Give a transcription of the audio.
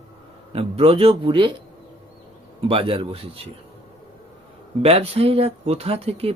ব্রজপুরে বাজার বসেছে। ব্যবসায়ীরা কোথা থেকে